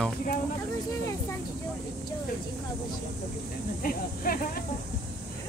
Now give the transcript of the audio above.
他们现在上去就已经快不行了。